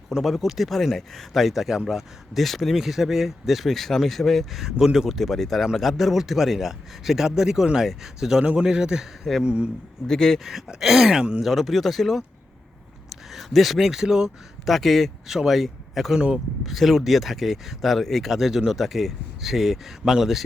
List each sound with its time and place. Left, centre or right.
0.1 s speech: centre
8.4 s speech: centre
10.1 s speech: centre
10.7 s speech: centre
11.2 s speech: centre
11.4 s speech: centre
14.7 s speech: centre
16.1 s speech: centre
16.6 s speech: centre